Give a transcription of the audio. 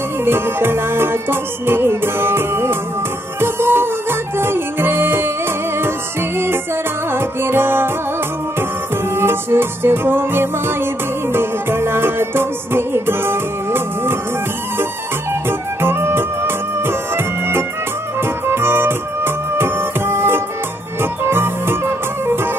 Bine, că la toți ne-i greu, că bogat e greu și sărac e rău. Iisus știu cum e mai bine, că la toți ne-i greu.